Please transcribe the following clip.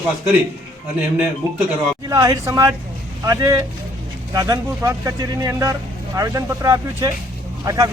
તપાસ કરી અને એમને મુક્ત કરવા. જિલ્લા આહિર સમાજ આજે રાધનપુર પ્રાંત કચેરીની અંદર આવેદનપત્ર આપ્યું છે. આખા.